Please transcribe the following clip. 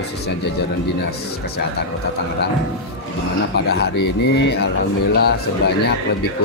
Khususnya jajaran Dinas Kesehatan Kota Tangerang, di mana pada hari ini alhamdulillah sebanyak lebih